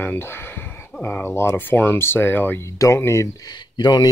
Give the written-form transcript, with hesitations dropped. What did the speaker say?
And a lot of forums say, oh, you don't need